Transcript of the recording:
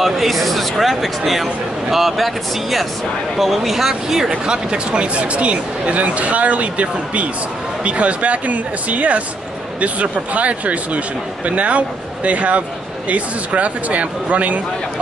Of ASUS's GraphicsAMP back at CES. But what we have here at Computex 2016 is an entirely different beast, because back in CES, this was a proprietary solution, but now they have ASUS's GraphicsAMP running